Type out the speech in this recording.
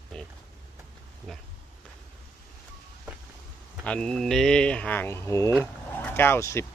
นี่ นะ อันนี้ห่างหู 90